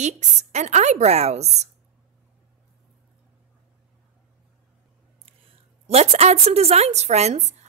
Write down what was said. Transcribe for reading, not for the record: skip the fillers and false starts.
Cheeks and eyebrows. Let's add some designs, friends.